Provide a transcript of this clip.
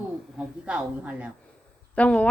ของที่เก่าอยู่หั่นแล้ว ต้องมา